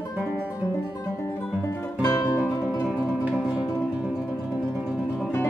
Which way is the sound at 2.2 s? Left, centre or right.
Left.